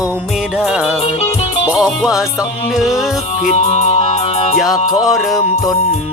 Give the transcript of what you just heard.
ไม่ได้ บอกว่าสำนึกผิด อยากขอเริ่มต้น